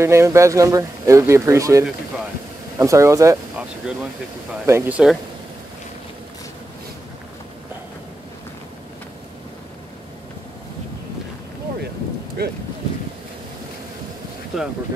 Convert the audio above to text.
Your name and badge number? It would be appreciated. 55. I'm sorry, what was that? Officer Goodwin, 55. Thank you, sir. How are you? Good. Time for.